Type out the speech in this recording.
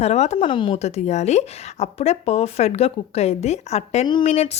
తర్వాత మనం మూత తీయాలి. అప్పుడే పర్ఫెక్ట్గా కుక్ అయ్యిద్ది. ఆ 10 మినిట్స్.